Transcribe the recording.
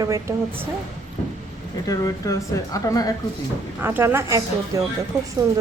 ওয়েটটা হচ্ছে? এটার ওয়েটটা হচ্ছে 8 আনা 1 রতি। 8 আনা 1 রতি, ওকে, খুব সুন্দর।